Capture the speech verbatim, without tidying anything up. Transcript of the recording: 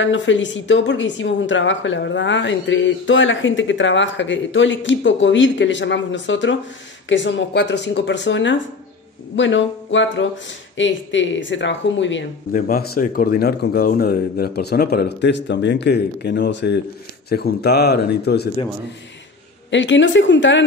Nos felicitó porque hicimos un trabajo, la verdad, entre toda la gente que trabaja, que, todo el equipo COVID que le llamamos nosotros, que somos cuatro o cinco personas, bueno, cuatro, este, se trabajó muy bien. Además, eh, coordinar con cada una de, de las personas para los test también, que, que no se, se juntaran y todo ese tema, ¿no? El que no se juntaran.